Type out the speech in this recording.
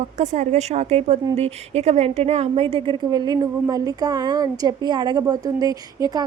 ఒక్కసారిగా షాక్ అయిపోతుంది. ఇక వెంటనే అమ్మాయి దగ్గరికి వెళ్ళి నువ్వు మల్లిక అని చెప్పి అడగబోతుంది. ఇక.